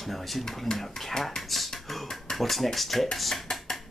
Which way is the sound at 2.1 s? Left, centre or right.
Centre.